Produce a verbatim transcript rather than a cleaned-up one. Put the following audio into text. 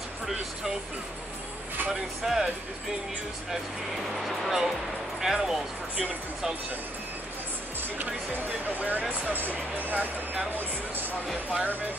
To produce tofu, but instead is being used as feed to grow animals for human consumption. Increasing the awareness of the impact of animal use on the environment.